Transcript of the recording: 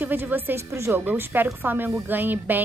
De vocês pro jogo. Eu espero que o Flamengo ganhe bem.